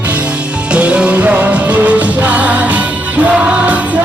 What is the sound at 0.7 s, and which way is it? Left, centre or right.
Music, centre.